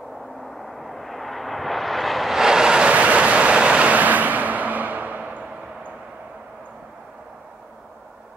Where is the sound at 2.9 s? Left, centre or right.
Right.